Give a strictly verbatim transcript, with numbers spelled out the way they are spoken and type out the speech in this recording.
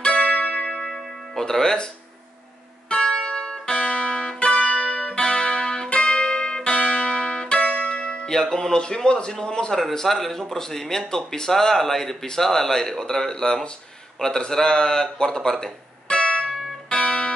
Otra vez. Y a como nos fuimos, así nos vamos a regresar. El mismo procedimiento, pisada al aire, pisada al aire. Otra vez, la damos con la tercera, cuarta parte.